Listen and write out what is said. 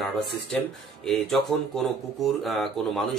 Nervous system. যখন কোনো কুকুর কোনো মানুষ।